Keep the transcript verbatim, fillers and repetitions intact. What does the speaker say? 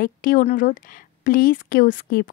একটি অনুরোধ, প্লিজ কেউ স্কিপ।